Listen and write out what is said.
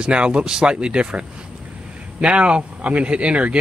Is now a little slightly different. Now I'm going to hit enter again.